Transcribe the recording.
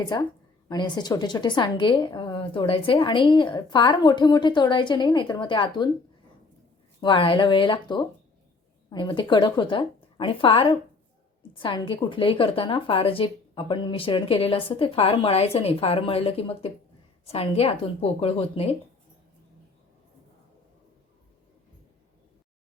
आणि असे छोटे छोटे सांडगे तोडायचे आणि फार मोठे मोठे तोडायचे नाही, नाहीतर मग ते आतून वाळायला वेळ लागतो आणि मग ते कडक होतात. आणि फार सांडगे कुठलेही करताना फार जे आपण मिश्रण केलेलं असतं ते फार मळायचं नाही, फार मळलं की मग ते सांडगे आतून पोकळ होत नाहीत.